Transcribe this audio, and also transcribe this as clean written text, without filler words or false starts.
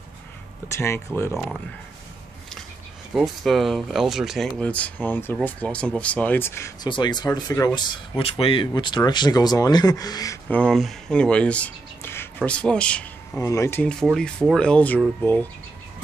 The tank lid on. Both the Eljer tank lids, they're both gloss on both sides, so it's like it's hard to figure out which direction it goes on. Anyways, first flush, 1944 Eljer bowl.